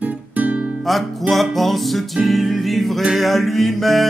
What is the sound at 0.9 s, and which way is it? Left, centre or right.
Music, centre.